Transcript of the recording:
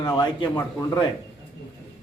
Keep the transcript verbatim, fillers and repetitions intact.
ನಾವು ಆಯ್ಕೆ ಮಾಡಿಕೊಂಡ್ರೆ.